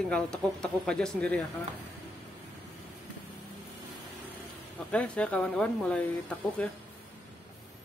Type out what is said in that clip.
Tinggal tekuk-tekuk aja sendiri ya kawan. Oke, saya kawan-kawan mulai tekuk ya.